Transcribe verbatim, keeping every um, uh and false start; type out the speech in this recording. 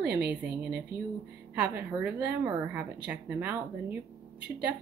Really amazing, and if you haven't heard of them or haven't checked them out, then you should definitely.